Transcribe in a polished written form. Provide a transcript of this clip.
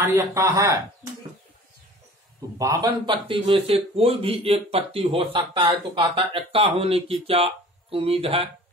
एक्का है, तो 52 पत्ती में से कोई भी एक पत्ती हो सकता है। तो कहता है एक्का होने की क्या उम्मीद है?